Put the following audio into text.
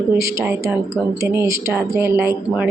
ಇಷ್ಟ ಆಯಿತು ಅಂದ್ಕೊತೀನಿ. ಇಷ್ಟ ಆದರೆ ಲೈಕ್ ಮಾಡಿ.